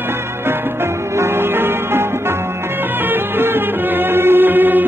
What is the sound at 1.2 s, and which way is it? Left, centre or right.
Music, right.